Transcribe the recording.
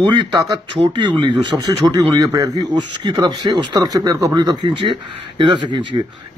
पूरी ताकत छोटी उंगली, जो सबसे छोटी उंगली है पैर की, उसकी तरफ से, उस तरफ से पैर को अपनी तरफ खींचिए, इधर से खींचिए।